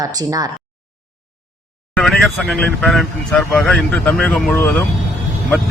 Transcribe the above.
ஆற்றினார். வணிகர் சங்கங்களின் பேரமைப்பின் சார்பாக இன்று தமிழகம் முழுவதும் மத்திய